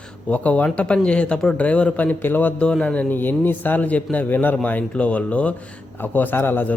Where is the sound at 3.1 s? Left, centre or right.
Left.